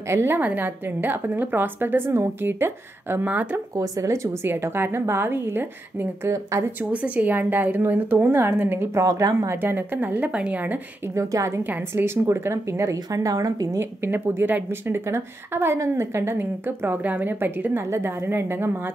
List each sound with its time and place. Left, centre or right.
0.0 s a woman's voice: right
0.4 s a woman's voice: right
3.7 s a woman's voice: right
9.0 s speech: right
9.6 s a woman's voice: right
11.1 s speech: right
11.6 s a woman's voice: right
13.7 s a woman's voice: right
17.8 s a woman's voice: right